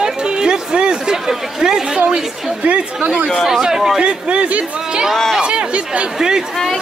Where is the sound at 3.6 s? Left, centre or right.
Centre.